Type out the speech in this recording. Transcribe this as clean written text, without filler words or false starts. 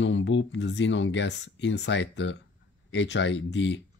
Bulb, the xenon gas inside the HID.